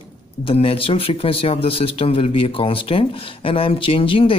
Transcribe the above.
The natural frequency of the system will be a constant, and I am changing the